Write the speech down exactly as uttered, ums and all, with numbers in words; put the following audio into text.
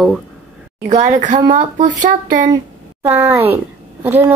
You gotta come up with something. Fine. I don't know.